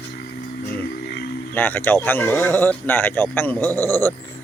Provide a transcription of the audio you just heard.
นาเขาเจ้าพังหมด นาเขาเจ้าพังหมด